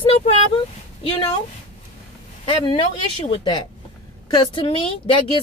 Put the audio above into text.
No problem, you know. I have no issue with that. Because to me, that gives